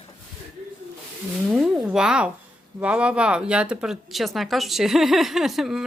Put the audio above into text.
Ну, вау! Вау, вау, вау. Я тепер, чесно кажучи,